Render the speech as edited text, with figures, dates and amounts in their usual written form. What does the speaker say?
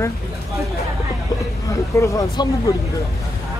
걸어서 한 3분 거리인데.